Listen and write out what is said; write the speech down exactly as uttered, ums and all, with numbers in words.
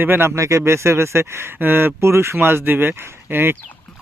নেবেন, আপনাকে বেছে বেছে পুরুষ মাছ দিবে।